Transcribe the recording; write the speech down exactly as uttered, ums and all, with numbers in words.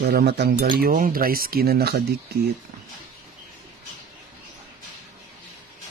Para matanggal yung dry skin na nakadikit.